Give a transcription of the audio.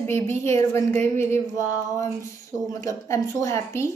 Baby hair बन गए मेरे। वाह, I am so happy.